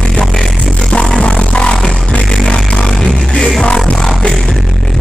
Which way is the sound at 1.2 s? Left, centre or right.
Left.